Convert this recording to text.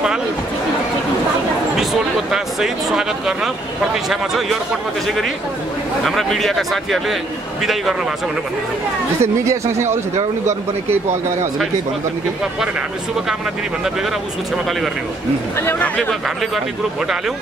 Nepal miss वर्ल्डको ताजसहित स्वागत गर्न प्रतीक्षामा छ। एयरपोर्टमा त्यसै गरी हाम्रा मिडियाका साथीहरूले विदाई गर्नु भएको छ भनेर भन्नुहुन्छ। जस्तै मिडिया सँगसँगै अरू क्षेत्रबाट पनि गर्नुपर्ने केही पहलका बारेमा हजुरले केही भन्नुपर्ने केही परेन। हामीले शुभकामना दिने भन्दा बेगर अब उसको क्षमताले गर्ने हो। हामीले गर्ने कुरो भोट हाल्यौँ।